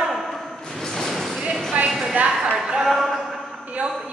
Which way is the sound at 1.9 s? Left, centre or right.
Centre.